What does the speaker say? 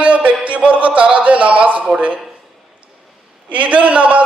ব্যক্তিবর্গ তারা যে নামাজ পড়ে, ঈদের নামাজ।